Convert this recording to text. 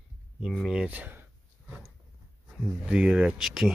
Имеет дырочки.